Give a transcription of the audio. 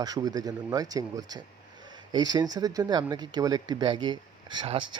সুবিধাজনক নয়, চেং বলছেন। এই সেন্সরের জন্য আপনাকে কেবল একটি ব্যাগে শ্বাস।